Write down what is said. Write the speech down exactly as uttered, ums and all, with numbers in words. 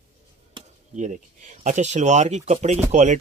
ये देखिए। अच्छा, शलवार की कपड़े की क्वालिटी।